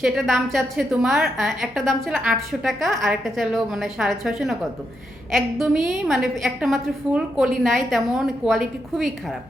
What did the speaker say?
সেটা দাম চাচ্ছে তোমার, একটা দাম ছিল 800 টাকা, আর একটা চাইলো মানে 650 না কত। একদমই মানে একটা মাত্র ফুল, কলি নাই তেমন, কোয়ালিটি খুবই খারাপ।